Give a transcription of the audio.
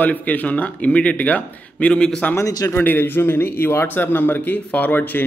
Qualification ఉన్న ఇమ్మీడియట్గా మీరు మీకు సంబంధించినటువంటి రెజ్యూమేని ఈ వాట్సాప్ నెంబర్కి ఫార్వర్డ్ చేయండి.